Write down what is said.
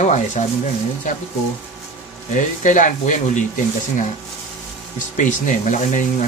Eh, sabi gano'n. Sabi ko, eh, kailangan po yan ulitin kasi nga, space na eh. Malaki na yung